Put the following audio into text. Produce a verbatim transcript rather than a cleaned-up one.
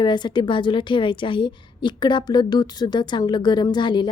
वेळासाठी बाजूला ठेवायचे आहे. इकडं आपलं दूधसुद्धा चांगलं गरम झालेलं.